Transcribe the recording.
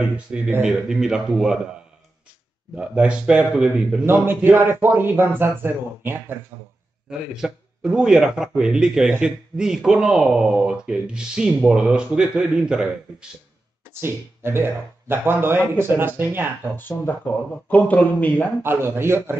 Dimmi la tua da esperto dell'Inter. Non mi tirare fuori Ivan Zazzeroni, per favore. Lui era fra quelli che dicono che il simbolo dello scudetto dell'Inter è Eriksen. Sì, è vero. Da quando Eriksen ha segnato. Sono d'accordo. Contro il Milan. Allora, io